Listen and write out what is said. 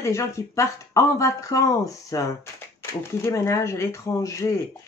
Des gens qui partent en vacances ou qui déménagent à l'étranger.